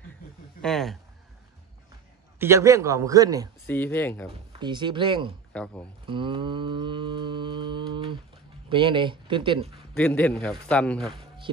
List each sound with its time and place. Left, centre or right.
0.6 s a man's voice: centre
2.3 s a man's voice: centre
3.6 s speech: centre
4.5 s a man's voice: centre
5.5 s speech: centre
6.0 s mantra: centre
8.6 s a man's voice: centre
9.9 s a man's voice: centre